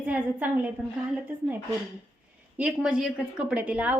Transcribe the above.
ह्याचं चांगलं आहे पण घालतच नाही पोरगी. एक म्हणजे एकच कपडे तिला.